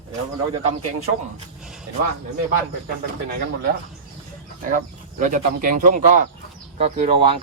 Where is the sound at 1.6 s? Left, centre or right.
Centre.